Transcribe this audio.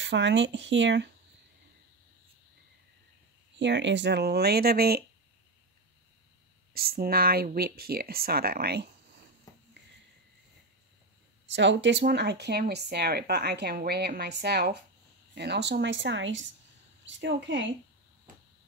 Find it here. Here is a little bit slight whip here, saw that way. So this one I can resell it, but I can wear it myself, and also my size still okay.